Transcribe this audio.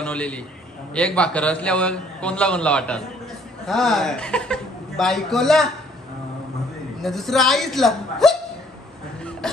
बनवलेली एक भाकर असल्यावर कोणला कोणला वाटल? हा, बायकोला न दुसरं आईसला.